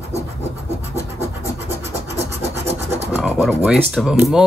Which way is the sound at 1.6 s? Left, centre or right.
Right.